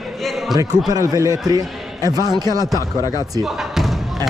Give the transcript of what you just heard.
Recupera il Velletri e va anche all'attacco, ragazzi.